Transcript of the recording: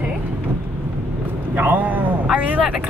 Yeah. I really like the